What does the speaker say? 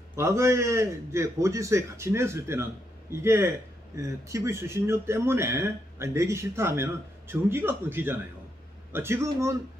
과거에 이제 고지서에 같이 냈을 때는 이게 TV 수신료 때문에 아니, 내기 싫다 하면은 전기가 끊기잖아요. 지금은.